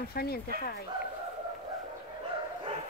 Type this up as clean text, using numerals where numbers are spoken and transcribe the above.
Non fa niente, fai.